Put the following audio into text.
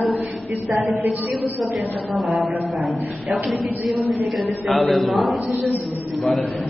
Estar refletindo sobre essa palavra, Pai. É o que lhe pedimos e lhe agradecemos. Aleluia. Em nome de Jesus, Senhor. Glória a Deus.